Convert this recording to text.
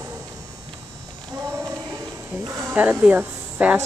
Okay, gotta be a fast.